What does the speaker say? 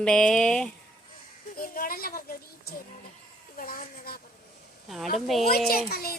Bay. ആടുമ്പേ.